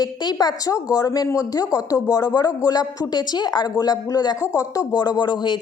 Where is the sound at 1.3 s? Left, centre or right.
Left.